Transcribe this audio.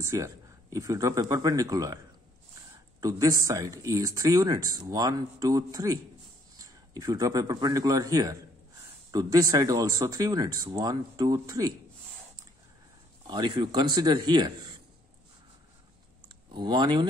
Here, if you drop a perpendicular to this side is 3 units, 1, 2, 3. If you drop a perpendicular here to this side also 3 units, 1, 2, 3. Or if you consider here 1 unit.